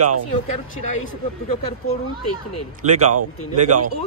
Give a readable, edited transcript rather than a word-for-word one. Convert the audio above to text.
Assim, eu quero tirar isso porque eu quero pôr um intake nele. Legal, entendeu? Legal. Ou